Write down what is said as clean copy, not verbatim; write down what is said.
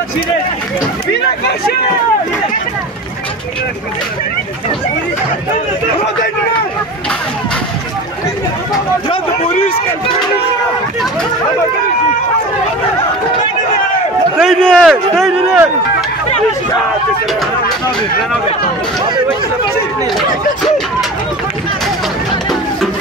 Deyne, deyne.